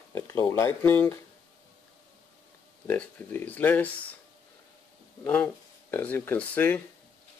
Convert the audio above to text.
At low lightning, the FPV is less. Now, as you can see,